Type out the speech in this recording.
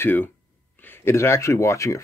It is actually watching it.